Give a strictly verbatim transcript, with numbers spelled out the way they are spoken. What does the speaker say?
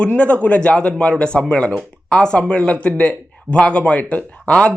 ഉന്നത കുലജാതന്മാരുടെ സമ്മേളനവും ആ സമ്മേളനത്തിന്റെ ഭാഗമായിട്ട് ആദ്യ.